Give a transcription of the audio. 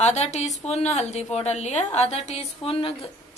आधा टीस्पून हल्दी पाउडर लिया, आधा टीस्पून।